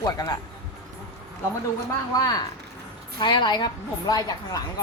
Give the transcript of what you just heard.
ขวดกันละ เรามาดูกันบ้างว่า ใช้อะไรครับ ผมไล่จากข้างหลังก่อน